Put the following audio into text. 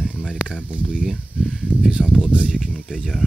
Em Maricá, Bambuí. Fiz uma podagem aqui no pé de